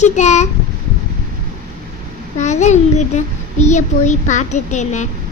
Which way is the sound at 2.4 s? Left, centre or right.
Left.